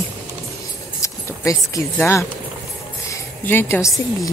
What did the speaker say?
Vou pesquisar. Gente, é o seguinte.